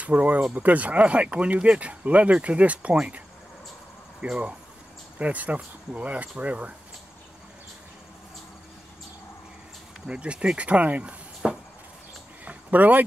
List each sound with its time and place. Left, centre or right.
0.0 s speech: right
4.2 s speech: right
10.0 s speech: centre
12.4 s a sound: right